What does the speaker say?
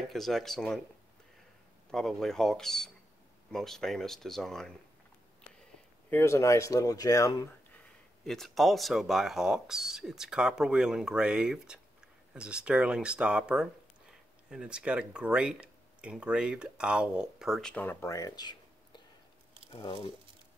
Is excellent. Probably Hawkes' most famous design. Here's a nice little gem. It's also by Hawkes. It's copper wheel engraved as a sterling stopper, and it's got a great engraved owl perched on a branch.